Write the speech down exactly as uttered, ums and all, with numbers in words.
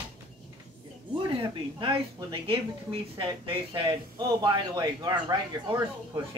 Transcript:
It would have been nice when they gave it to me, said they said, oh, by the way, if you want to ride your horse, push